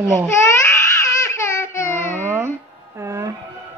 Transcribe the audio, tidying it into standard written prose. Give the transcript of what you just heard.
Mo. Ah.